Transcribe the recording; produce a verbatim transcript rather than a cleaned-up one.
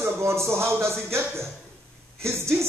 You're gone, so how does he get there? He's Jesus.